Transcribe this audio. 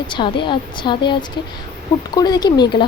ছাদে। আর ছাদে আজকে হুট করে দেখি মেঘলা।